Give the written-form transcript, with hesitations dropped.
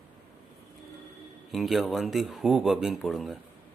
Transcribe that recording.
இங்கே வந்து ஹூப் அப்படின்னு போடுங்க.